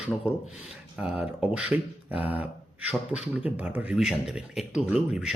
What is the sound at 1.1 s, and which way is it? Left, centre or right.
Speech, centre.